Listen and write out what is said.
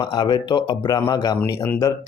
આવે તો અબ્રામા ગામની અંદર.